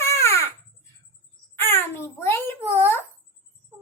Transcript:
আমি বলবো।